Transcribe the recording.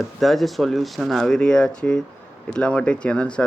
બધા જ સોલ્યુશન આવી રહ્યા છે, એટલા માટે ચેનલ સાથે.